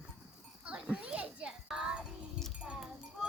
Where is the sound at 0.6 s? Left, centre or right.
Centre.